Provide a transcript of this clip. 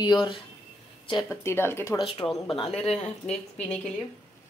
और चाय पत्ती डाल के थोड़ा स्ट्रॉन्ग बना ले रहे हैं अपने पीने के लिए।